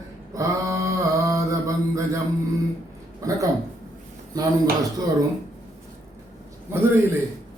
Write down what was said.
பாதபங்கஜம். வணக்கம், நான் உங்கள் அஸ்து அருண். மதுரையிலே